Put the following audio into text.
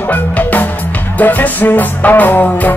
That this is all.